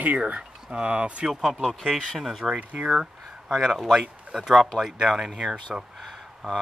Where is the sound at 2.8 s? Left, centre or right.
Centre.